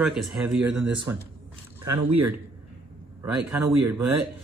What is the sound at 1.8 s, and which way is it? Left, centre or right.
Speech, right.